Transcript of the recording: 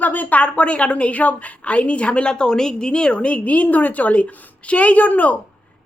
তারপরে, কারণ এইসব আইনি ঝামেলা তো অনেক দিনের, অনেক দিন ধরে চলে, সেই জন্য।